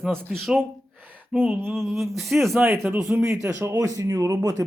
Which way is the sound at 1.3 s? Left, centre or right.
Right.